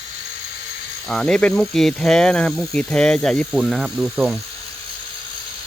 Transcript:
นี่เป็นบุ้งกีแท้นะครับบุ้งกีแท้จากญี่ปุ่นนะครับ ดูทรง